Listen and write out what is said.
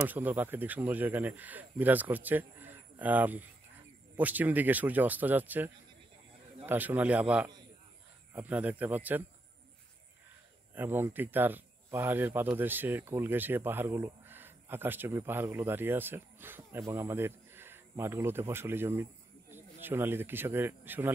সুন্দর প্রাকৃতিক সৌন্দর্য এখানে বিরাজ করছে। পশ্চিম দিকে সূর্য অস্ত যাচ্ছে, তার সোনালি আভা আপনারা দেখতে পাচ্ছেন এবং ঠিক তার পাহাড়ের পাদদেশে কোল ঘেঁষে পাহাড়গুলো, আকাশচুম্বী পাহাড়গুলো দাঁড়িয়ে আছে এবং আমাদের মাঠগুলোতে ফসলি জমি, সোনালি কৃষকের সোনালি।